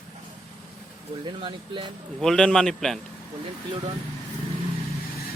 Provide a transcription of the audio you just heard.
Golden money plant. Golden money plant. Golden philodendron.